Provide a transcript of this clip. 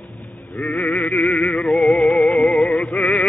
E di rose.